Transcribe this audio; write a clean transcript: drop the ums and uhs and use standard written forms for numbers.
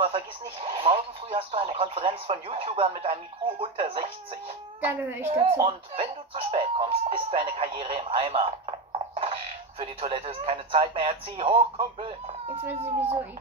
Vergiss nicht, morgen früh hast du eine Konferenz von YouTubern mit einem IQ unter 60. Da gehöre ich dazu. Und wenn du zu spät kommst, ist deine Karriere im Eimer. Für die Toilette ist keine Zeit mehr. Zieh hoch, Kumpel. Jetzt wird sowieso.